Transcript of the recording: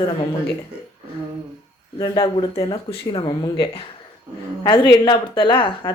ನಮ್ಮಮ್ಮಂಗೆ. ಗಂಡಾಗ್ಬಿಡುತ್ತೆ ಅನ್ನೋ ಖುಷಿ ನಮ್ಮಮ್ಮಂಗೆ. ಆದರೂ ಹೆಣ್ಣಾಗ್ಬಿಡ್ತಲ್ಲ.